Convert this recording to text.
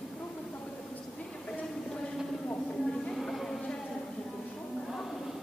Грубых попыток к выступлению противник больше не мог предпринять, окончательно уже перешел.